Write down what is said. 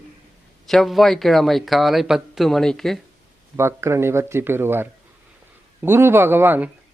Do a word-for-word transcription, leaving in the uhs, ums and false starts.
செவ்வாய்க்கிழமை காலை பத்து மணிக்கு வக்ர நிவர்த்தி பெறுவார். குரு பகவான்.